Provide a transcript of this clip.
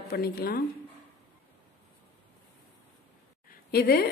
பண்ணிக்கலாம். இது